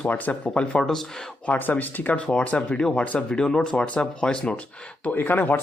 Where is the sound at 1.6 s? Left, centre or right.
Left.